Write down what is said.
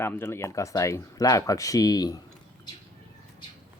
ตำจนละเอียดก็ใส่รากผักชี